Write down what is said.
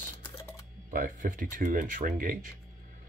By 52-inch ring gauge.